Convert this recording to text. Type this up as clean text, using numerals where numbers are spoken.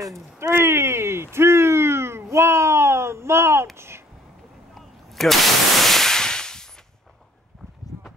3, 2, 1, launch! Go.